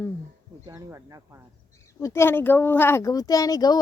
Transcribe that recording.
ઉચાણી વાટ નાખવાના. ઉત્યાની ઘઉં, હા, ઉત્યાની ઘઉં.